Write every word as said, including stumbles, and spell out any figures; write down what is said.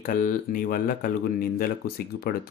కల్ నీ వల్ల కలుగు నిందలకు సిగ్గుపడుతూ.